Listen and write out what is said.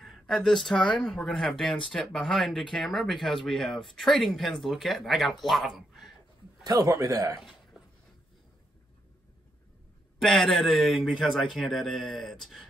At this time, we're going to have Dan step behind the camera because we have trading pins to look at, and I got a lot of them. Teleport me there. Bad editing because I can't edit.